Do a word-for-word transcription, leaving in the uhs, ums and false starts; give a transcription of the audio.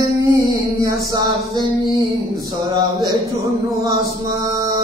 زمین یا سر زمین سورا ویٹونو آسمان۔